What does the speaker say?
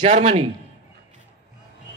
Germany.